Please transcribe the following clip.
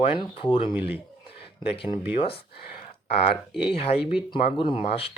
0.4 মিলি। দেখেন বিয়স, আর এই হাইব্রিড মাগুর মাছটা।